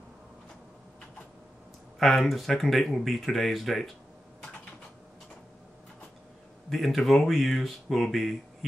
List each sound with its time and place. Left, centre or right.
2.0 s speech: centre
6.7 s speech: centre